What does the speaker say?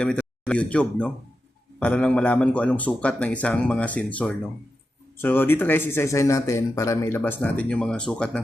Gamit YouTube, no? Para lang malaman kung anong sukat ng isang mga sensor, no? So dito guys, isa-isahin natin para mailabas natin yung mga sukat ng